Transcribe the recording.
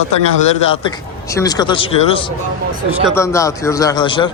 Kattan kahveleri dağıttık. Şimdi üst kata çıkıyoruz. Üst kattan dağıtıyoruz arkadaşlar.